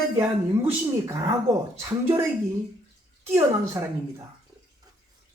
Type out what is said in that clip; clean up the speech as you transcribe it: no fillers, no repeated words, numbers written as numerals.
대한 연구심이 강하고 창조력이 뛰어난 사람입니다.